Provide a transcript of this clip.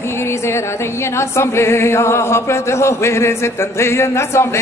Assemblée,